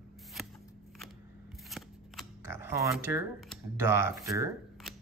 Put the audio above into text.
Got Haunter, Doctor.